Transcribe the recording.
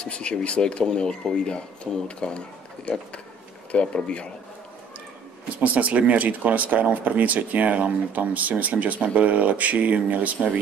Myslím si, že výsledek tomu neodpovídá, tomu utkání. Jak teda probíhalo? My jsme snesli měřítko dneska jenom v první třetině, tam si myslím, že jsme byli lepší, měli jsme víc.